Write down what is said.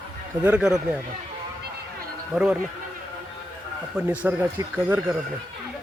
कदर करत नाही आपण, बरोबर ना? आपण निसर्गाची कदर करत नाही.